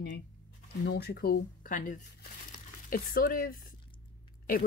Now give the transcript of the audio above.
Nautical kind of, it's sort of, it